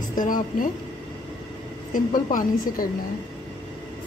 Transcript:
इस तरह आपने सिंपल पानी से करना है।